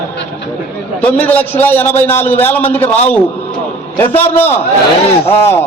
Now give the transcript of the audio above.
9,84,000 మందికి రావు. Yes or no?